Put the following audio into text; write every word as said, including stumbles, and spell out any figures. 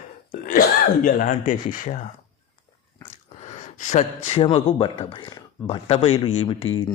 ఎలా అంటే శిష్య, సత్యమగు బట్టబయలు. బట్టబయలు ఏమిటి?